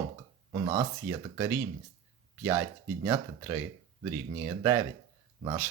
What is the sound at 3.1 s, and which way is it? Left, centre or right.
Speech, centre.